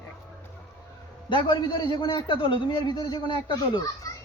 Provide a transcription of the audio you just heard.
দেখো, এর ভিতরে যে কোনো একটা তোলো, তুমি এর ভিতরে যে কোনো একটা তোলো।